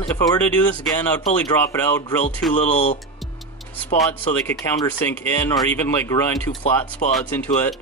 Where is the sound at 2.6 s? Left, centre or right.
Left.